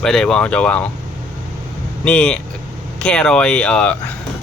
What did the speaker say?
ไปได้บ่เจ้าว่าเอา นี่แค่รอย